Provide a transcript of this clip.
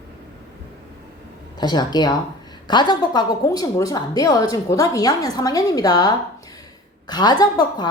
다시 갈게요. 가정법 과거 공식 모르시면 안 돼요. 지금 고등학교 2학년 3학년입니다. 가정법.